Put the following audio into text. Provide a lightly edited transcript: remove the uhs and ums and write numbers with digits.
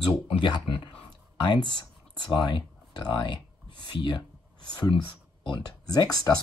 So, und wir hatten 1, 2, 3, 4, 5 und 6. Das